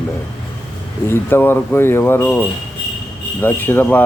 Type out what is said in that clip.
ఇంతవరకు ఎవరు దక్షిణ.